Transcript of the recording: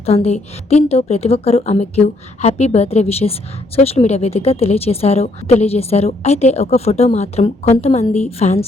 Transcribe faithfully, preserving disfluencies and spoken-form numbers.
దీంతో ప్రతి ఒక్కరూ ఆమెకు happy birthday wishes social media వేదికగా తెలియజేశారు తెలియజేశారు. అయితే ఒక ఫోటో మాత్రం కొంతమంది ఫ్యాన్స్.